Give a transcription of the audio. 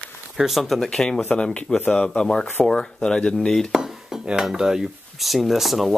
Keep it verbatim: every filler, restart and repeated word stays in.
Here's something that came with an M with a, a Mark four that I didn't need, and uh, you've seen this in a lot.